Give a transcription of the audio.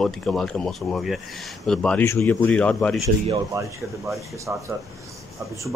बहुत ही कमाल का मौसम हो गया है। मतलब बारिश हुई है, पूरी रात बारिश रही है और बारिश के साथ साथ अभी सुबह।